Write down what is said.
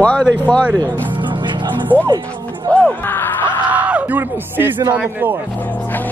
Why are they fighting? Ooh. Ooh. You would have been seasoned on the floor.